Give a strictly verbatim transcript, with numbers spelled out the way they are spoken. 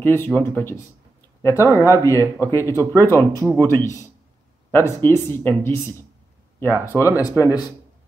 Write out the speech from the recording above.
Case you want to purchase. The timer we have here, okay, it operates on two voltages, that is A C and D C. Yeah, so let me explain this.